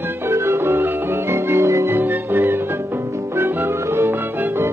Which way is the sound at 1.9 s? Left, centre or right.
Right.